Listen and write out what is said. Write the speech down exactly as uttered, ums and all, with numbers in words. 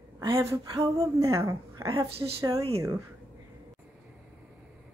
I have a problem now. I have to show you.